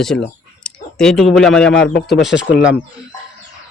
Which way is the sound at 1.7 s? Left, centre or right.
Left.